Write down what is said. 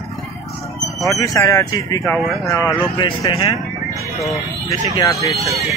और भी सारा चीज़ बिका हुआ है, लोग बेचते हैं। तो जैसे कि आप देख सकते हैं।